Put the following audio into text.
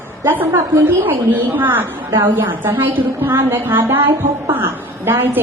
และสำหรับพื้นที่แห่งนี้ค่ะ เราอยากจะให้ทุกๆท่านนะคะ ได้พบปะได้เจ